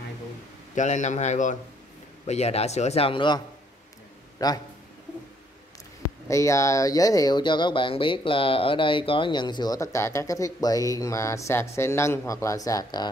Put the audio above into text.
Cho lên 52V. Bây giờ đã sửa xong đúng không? Rồi. Thì giới thiệu cho các bạn biết là ở đây có nhận sửa tất cả các cái thiết bị mà sạc xe nâng hoặc là sạc.